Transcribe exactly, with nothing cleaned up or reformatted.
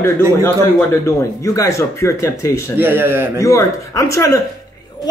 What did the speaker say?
They're doing. I'll tell you what they're doing. You guys are pure temptation. Yeah, yeah, yeah, man. You are. I'm trying to.